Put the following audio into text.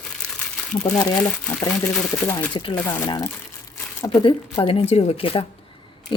അപ്പോൾ അറിയാലോ, അത്രയും ഇതിൽ കൊടുത്തിട്ട് വാങ്ങിച്ചിട്ടുള്ള സാധനമാണ്. അപ്പോൾ ഇത് 15 രൂപയ്ക്ക് കേട്ടോ.